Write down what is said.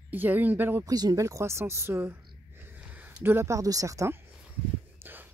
Il y a eu une belle reprise, une belle croissance de la part de certains.